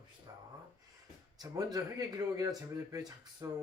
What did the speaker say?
봅시다. 자, 먼저 회계 기록이나 재무제표의 작성.